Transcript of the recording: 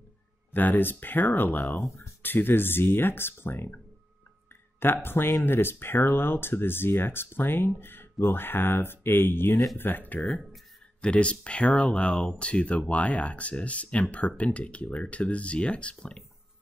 that is parallel to the zx plane. That plane that is parallel to the zx plane will have a unit vector that is parallel to the y-axis and perpendicular to the zx plane.